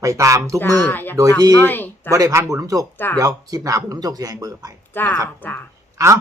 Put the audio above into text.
ไปตามทุกมื้อ จ้าอยาก โดยที่ ตามหน่อยจ้ะ บ่ได้ผ่านบุญน้ำโชค จ้ะ เดี๋ยวคลิปหน้าบุญน้ำโชคสิให้เบอร์ไป จ้า นะครับ จ้า เอา